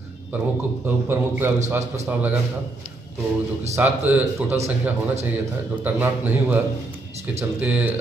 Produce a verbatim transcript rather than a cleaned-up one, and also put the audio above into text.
प्रमुख उप प्रमुख पे अविश्वास प्रस्ताव लगा था, तो जो कि सात टोटल संख्या होना चाहिए था, जो टर्नआउट नहीं हुआ, उसके चलते।